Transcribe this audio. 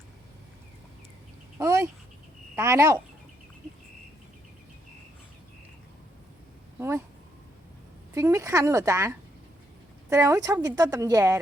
เฮ้ย ตายแล้ว โอ้ย ฟิงไม่คันเหรอจ๊ะ แสดงว่าชอบกินต้นตำแย